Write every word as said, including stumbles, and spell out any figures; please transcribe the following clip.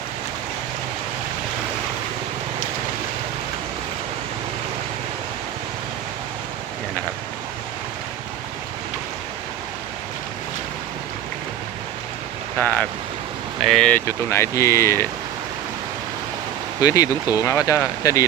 เนี่ยนะครับ ถ้า ในจุดตรงไหนที่ พื้นที่สูงๆแล้วก็จะจะดี